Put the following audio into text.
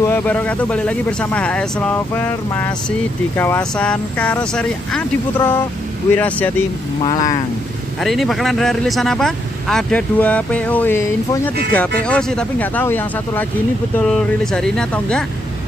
Wabarakatuh. Balik lagi bersama HS Lover, masih di kawasan Karoseri Adiputro, Wirasjati, Malang. Hari ini bakalan ada rilisan apa? Ada dua PO, infonya 3 PO sih, tapi nggak tahu yang satu lagi ini betul rilis hari ini atau enggak.